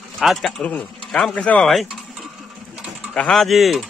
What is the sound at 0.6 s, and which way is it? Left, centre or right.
Speech, centre.